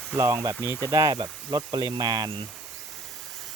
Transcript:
ลองแบบนี้จะได้แบบลดปริมาณ